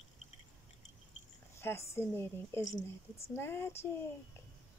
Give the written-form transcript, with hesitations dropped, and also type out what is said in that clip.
Fascinating, isn't it? It's magic.